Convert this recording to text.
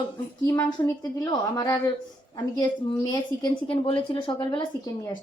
কি মাংস নিতে দিল আমার, আর আমি গিয়ে মেয়ে চিকেন চিকেন বলেছিল সকালবেলা, চিকেন নিয়ে আসছি।